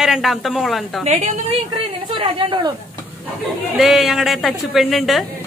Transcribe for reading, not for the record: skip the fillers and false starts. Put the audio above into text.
രണ്ടാമത്തെ മോളാണ് കേട്ടോ. ദേ ഞങ്ങളുടെ തച്ചു പെണ്ണുണ്ട്.